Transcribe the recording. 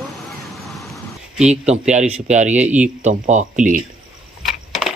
एकदम प्यारी से प्यारी है, एकदम वाह क्लीन।